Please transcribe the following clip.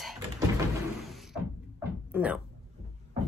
No.